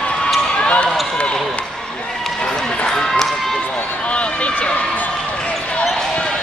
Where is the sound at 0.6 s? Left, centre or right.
Left.